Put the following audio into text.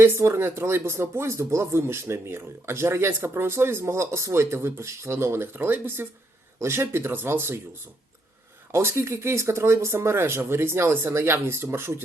Створення тролейбусного поїзду була вимушеною мірою, адже радянська промисловість змогла освоїти випуск членованих тролейбусів лише під розвал Союзу. А оскільки київська тролейбусна мережа вирізнялася наявністю маршрутів.